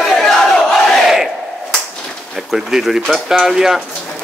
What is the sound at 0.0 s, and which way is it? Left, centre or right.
Battle cry, centre.